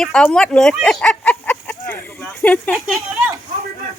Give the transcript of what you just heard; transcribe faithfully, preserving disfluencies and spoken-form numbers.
เอาหมดเลย